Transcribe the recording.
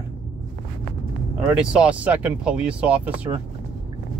I already saw a second police officer.